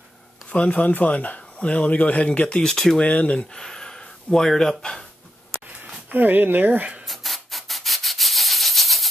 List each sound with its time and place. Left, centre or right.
0.5 s speech: left
2.7 s speech: centre
3.0 s speech: left
3.5 s gasp: centre
6.1 s speech: right
7.1 s rub: centre